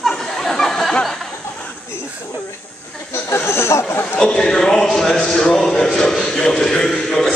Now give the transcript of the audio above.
Okay, you're all dressed, you're all dressed. You want to